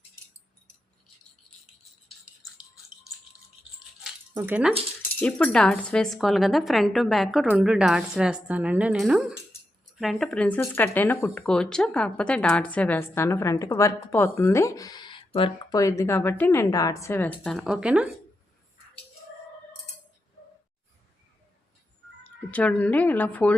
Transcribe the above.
ఓకేనా? ఇప్పుడు డాట్స్ వేసుకోవాలి కదా, ఫ్రంట్ బ్యాక్ రెండు డాట్స్ వేస్తానండి నేను. Front princess cut అయినా కుట్టుకోవచ్చు, కాకపోతే డాట్సే వేస్తాను. ఫ్రంట్కి వర్క్ పోతుంది, వర్క్ పోయిద్ది కాబట్టి నేను డాట్సే వేస్తాను. ఓకేనా? చూడండి, ఇలా ఫోల్డ్.